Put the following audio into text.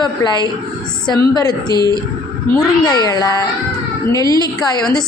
கருவேப்பிலை, செம்பருத்தி, முருங்கை இலை, நெல்லிக்காயை வந்து.